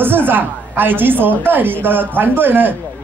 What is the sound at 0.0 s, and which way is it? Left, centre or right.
A man's voice, right.